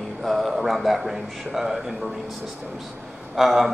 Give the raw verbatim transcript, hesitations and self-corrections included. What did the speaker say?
uh, around that range uh, in marine systems. Um,